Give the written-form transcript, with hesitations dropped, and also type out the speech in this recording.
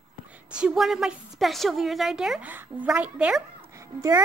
To one of my special viewers right there, right there. There.